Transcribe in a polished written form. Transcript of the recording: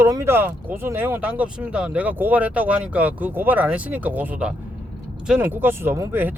옵니다. 고소 내용은 딴 거 없습니다. 내가 고발했다고 하니까 그 고발 안 했으니까 고소다. 저는 국가수사본부에.